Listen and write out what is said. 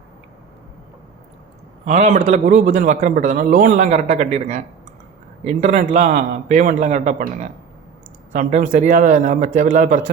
ஆறாம் இடத்துல குரு புதன் வக்கரம் பெற்றதுனால லோன்லாம் கரெக்டாக கட்டிடுங்க. இன்டர்நெட்லாம் பேமெண்ட்லாம் கரெக்டாக பண்ணுங்கள். சம்டைம்ஸ் தெரியாத நம்ம தேவையில்லாத பிரச்சனை.